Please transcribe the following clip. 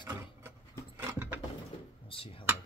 We'll see how that